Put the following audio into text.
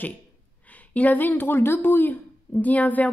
Il avait une drôle de bouille, dit un ver.